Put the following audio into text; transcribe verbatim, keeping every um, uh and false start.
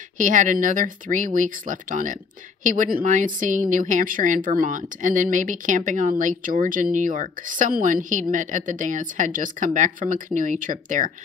He had another three weeks left on it. He wouldn't mind seeing New Hampshire and Vermont, and then maybe camping on Lake George in New York. Someone he'd met at the dance had just come back from a canoeing trip there.